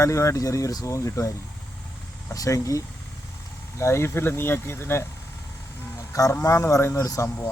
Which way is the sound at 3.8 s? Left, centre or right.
Left.